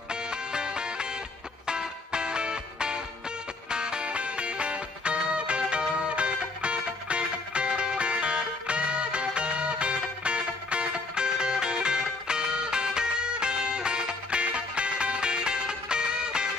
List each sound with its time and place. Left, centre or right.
0.1 s music: right